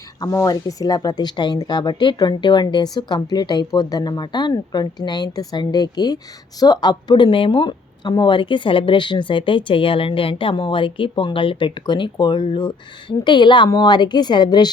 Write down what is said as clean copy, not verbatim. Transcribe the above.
అమ్మవారికి శిలా ప్రతిష్ఠ అయింది కాబట్టి 21 డేస్ కంప్లీట్ అయిపోద్ది అన్నమాట 29th సండేకి. సో అప్పుడు మేము అమ్మవారికి సెలబ్రేషన్స్ అయితే చేయాలండి. అంటే అమ్మవారికి పొంగళ్ళు పెట్టుకొని కోళ్ళు ఇంకా ఇలా అమ్మవారికి సెలబ్రేషన్.